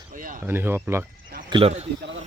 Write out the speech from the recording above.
आणि हो आपला किलर.